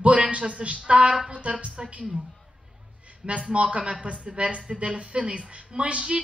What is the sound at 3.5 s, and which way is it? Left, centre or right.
Speech, right.